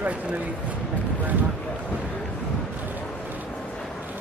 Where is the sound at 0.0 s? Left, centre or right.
Right.